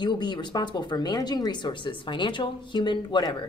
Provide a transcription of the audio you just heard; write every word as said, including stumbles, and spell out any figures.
You will be responsible for managing resources, financial, human, whatever.